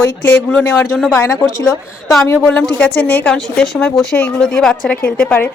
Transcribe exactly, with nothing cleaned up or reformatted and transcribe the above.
ওই ক্লেগুলো নেওয়ার জন্য বায়না করছিল, তো আমিও বললাম ঠিক আছে নে, কারণ শীতের সময় বসে এইগুলো দিয়ে বাচ্চারা খেলতে পারে।